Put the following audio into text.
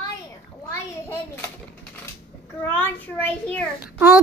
Why you hit me? Garage right here. Oh.